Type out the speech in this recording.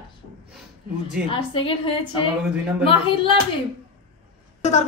বুঝছি। আর সেকেন্ড হয়েছে আমার লগে 2 নাম্বার। মাহির লাবিব।